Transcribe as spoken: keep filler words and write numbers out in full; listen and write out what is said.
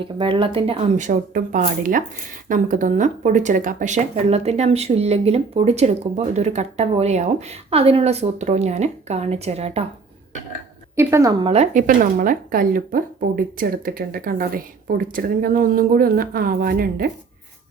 വെള്ളത്തിന്റെ അംശം ഒട്ടും പാടില്ല. നമുക്കിതൊന്ന് പൊടിച്ചെടുക്കാം. പക്ഷേ വെള്ളത്തിന്റെ അംശം ഇല്ലെങ്കിലും പൊടിച്ചെടുക്കുമ്പോൾ ഇതൊരു കട്ട പോലെയാവും. അതിനുള്ള സൂത്രവും ഞാൻ കാണിച്ചു തരാം കേട്ടോ. ഇപ്പം നമ്മൾ ഇപ്പം നമ്മൾ കല്ലുപ്പ് പൊടിച്ചെടുത്തിട്ടുണ്ട്. കണ്ടോ, അതെ പൊടിച്ചെടുത്ത് എനിക്കൊന്ന് ഒന്നും കൂടി ഒന്ന് ആവാനുണ്ട്.